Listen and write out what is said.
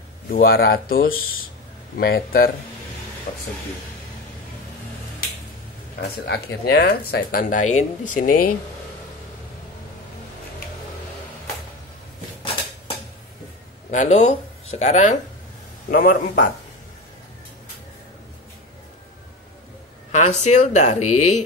200 meter persegi. Hasil akhirnya saya tandain di sini. Lalu sekarang nomor 4. Hasil dari